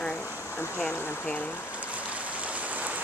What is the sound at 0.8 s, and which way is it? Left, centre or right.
Speech, centre.